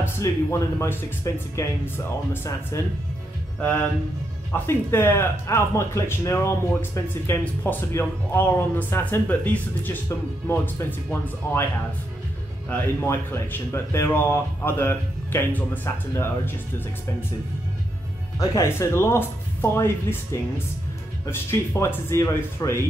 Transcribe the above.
Absolutely one of the most expensive games on the Saturn. I think they're out of my collection. There are more expensive games possibly are on the Saturn, but these are just the more expensive ones I have in my collection. But there are other games on the Saturn that are just as expensive. Okay, so the last 5 listings of Street Fighter 03.